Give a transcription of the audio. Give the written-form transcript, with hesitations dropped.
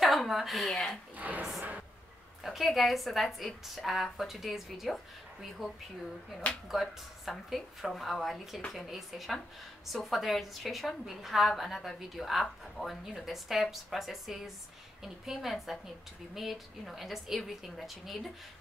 Chama. Yeah. Yes. Okay guys, so that's it for today's video. We hope you got something from our little Q&A session. So for the registration, we'll have another video up on the steps, processes, any payments that need to be made, and just everything that you need.